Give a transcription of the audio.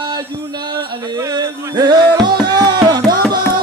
Juna.